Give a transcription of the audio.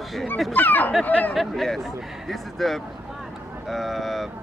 Okay. Yes, this is the